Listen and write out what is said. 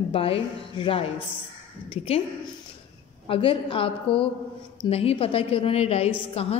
Buy rice. ठीक है, अगर आपको नहीं पता कि उन्होंने राइस कहाँ।